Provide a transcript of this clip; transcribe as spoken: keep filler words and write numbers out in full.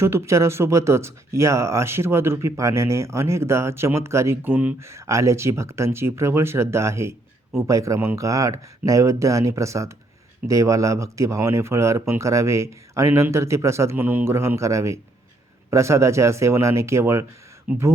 औषधोपचारासोबतच या आशीर्वादरूपी पाण्याने अनेकदा चमत्कारिक गुण आल्याची भक्तांची प्रबळ श्रद्धा आहे. उपाय क्रमांक आठ, नैवेद्य आणि प्रसाद. देवाला भक्तिभावाने फळं अर्पण करावे आणि नंतर ते प्रसाद म्हणून ग्रहण करावे. प्रसादाच्या सेवनाने केवळ भूक.